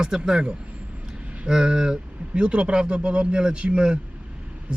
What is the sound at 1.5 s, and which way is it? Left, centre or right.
Speech, centre.